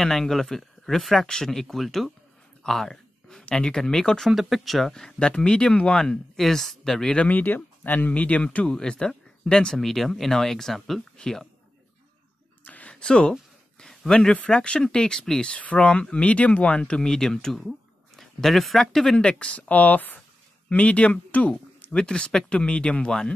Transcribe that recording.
An angle of refraction equal to R. And you can make out from the picture that medium 1 is the rarer medium and medium 2 is the denser medium in our example here. So, when refraction takes place from medium 1 to medium 2, the refractive index of medium 2 with respect to medium 1